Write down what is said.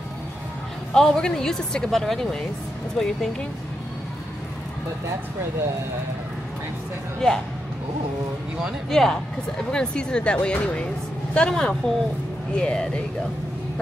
Oh, we're going to use a stick of butter anyways. That's what you're thinking? But that's for the mashed potatoes. Yeah. Ooh, you want it? Yeah, because we're going to season it that way anyways. So I don't want a whole... Yeah, there you go.